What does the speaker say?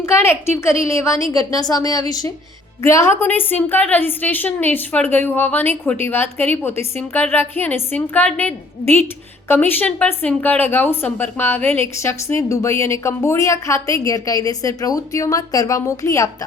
Card active કરી લેવાની ઘટના સામે આવી છે. ગ્રાહકોને sim card registration નિષ્ફળ ગયું હોવાની ખોટી વાત કરી પોતે સિમ કાર્ડ રાખી અને સિમ કાર્ડને દીઠ કમિશન પર સિમ કાર્ડ અગાઉ સંપર્કમાં આવેલ એક શખ્સને દુબઈ અને કંબોડિયા ખાતે ગેરકાયદેસર પ્રવૃત્તિઓમાં કરવા મોકલી આપતા.